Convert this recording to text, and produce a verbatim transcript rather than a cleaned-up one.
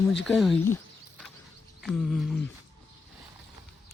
म्हणजे काय होईल? हम्म.